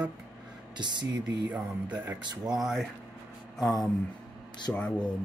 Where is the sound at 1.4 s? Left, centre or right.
Centre.